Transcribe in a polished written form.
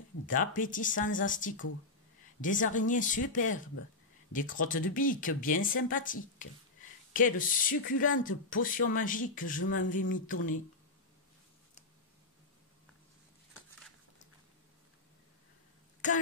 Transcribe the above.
D'appétissants asticots, des araignées superbes, des crottes de bique bien sympathiques. Quelle succulente potion magique je m'en vais mitonner. Quand